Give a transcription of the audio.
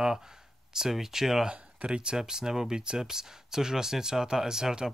cvičil triceps nebo biceps, což vlastně třeba ta S-Health.